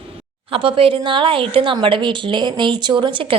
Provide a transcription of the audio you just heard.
അപ്പോൾ പെരുന്നാളായിട്ട് നമ്മുടെ വീട്ടിൽ നെയ്ച്ചോറും ചിക്കൻ.